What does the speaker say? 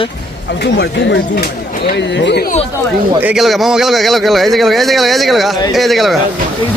এই গেল গা, মামা গেল গা, গেল গেল, এই যে গেল, এই যে গেল, এই যে গেল, এই যে গেল।